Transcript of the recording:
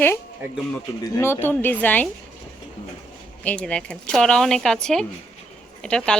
একদম নতুন ডিজাইন, নতুন ডিজাইন। এই যে দেখেন, চড়া অনেক আছে। এটার।